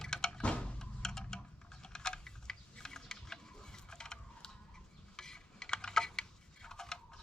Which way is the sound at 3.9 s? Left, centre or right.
Centre.